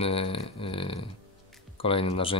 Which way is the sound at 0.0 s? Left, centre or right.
Left.